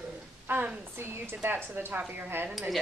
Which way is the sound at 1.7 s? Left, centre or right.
Right.